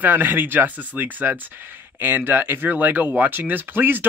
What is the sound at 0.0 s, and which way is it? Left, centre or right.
Speech, right.